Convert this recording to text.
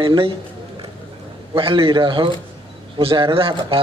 Waxa la yidhaaho wasaaradaha dhaqaalaha.